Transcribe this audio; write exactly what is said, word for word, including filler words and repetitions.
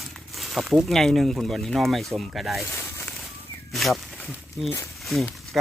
กระปุกใหญ่หนึ่งผุนบ่นี้หน่อไม้ส้มก็ได้ นี่ครับ นี่นี่